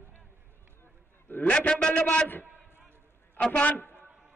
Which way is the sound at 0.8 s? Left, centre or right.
Left.